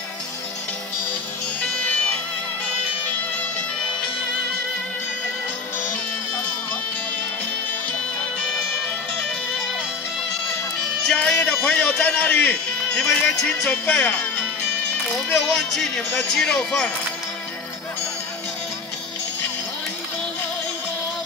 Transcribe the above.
嘉义的朋友在哪里？你们也请准备啊！我没有忘记你们的鸡肉饭啊。